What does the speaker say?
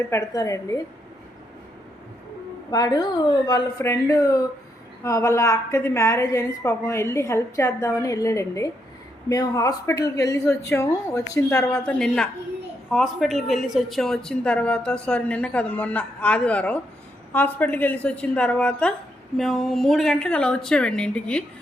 పెడతారండి. వాడు వాళ్ళ ఫ్రెండ్ వాళ్ళ అక్కది మ్యారేజ్ అనేసి పాపం వెళ్ళి హెల్ప్ చేద్దామని వెళ్ళాడండి. మేము హాస్పిటల్కి వెళ్ళేసి వచ్చాము. వచ్చిన తర్వాత నిన్న హాస్పిటల్కి వెళ్ళేసి వచ్చాము. వచ్చిన తర్వాత, సారీ నిన్న కాదు మొన్న ఆదివారం హాస్పిటల్కి వెళ్ళేసి వచ్చిన తర్వాత మేము 3 గంటలకు అలా వచ్చామండి ఇంటికి.